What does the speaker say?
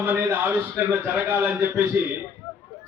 అనేది ఆవిష్కరణ జరగాలని చెప్పేసి.